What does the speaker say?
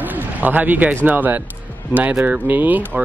I'll have you guys know that neither me or